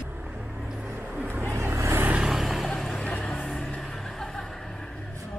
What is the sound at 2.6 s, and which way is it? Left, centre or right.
Vehicle, centre.